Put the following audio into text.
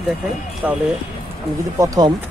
দেখাই তাহলে আমি যদি প্রথম।